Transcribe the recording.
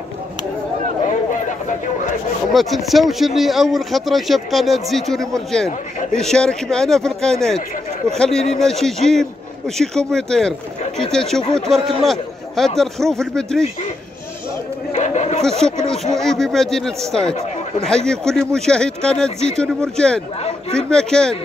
وما تنساوش اللي أول خطره شاف قناة زيتون مرجان يشارك معنا في القناة وخلي لنا شي j'aime وشي commentaire. كي تشوفوا تبارك الله هذا الخروف البدري في السوق الأسبوعي بمدينة سطات. ونحيي كل مشاهد قناة زيتون مرجان في المكان.